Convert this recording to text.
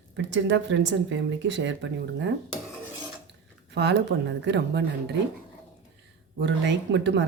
பிடிச்சிருந்தா friends and ஃபேமிலிக்கு share பண்ணி விடுங்க. ஃபாலோ பண்ணதுக்கு ரொம்ப நன்றி. ஒரு லைக் மட்டும்.